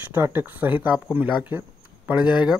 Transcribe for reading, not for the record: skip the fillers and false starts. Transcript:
Extra tax सहित आपको मिला के पड़ जाएगा।